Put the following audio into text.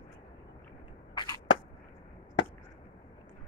(no speech)